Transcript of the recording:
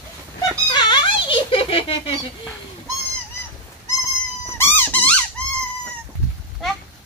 来。